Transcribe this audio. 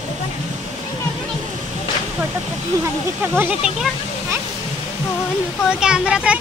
Photo प्रतिबंधित बोले थे क्या? Phone camera.